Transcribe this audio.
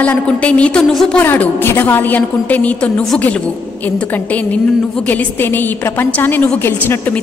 అనుకుంటే నీతో నువ్వు పోరాడు, గెలవాలి అనుకుంటే నీతో నువ్వు గెలువు. ఎందుకంటే నిన్ను నువ్వు గెలిస్తేనే ఈ ప్రపంచాన్ని నువ్వు గెలిచినట్టు.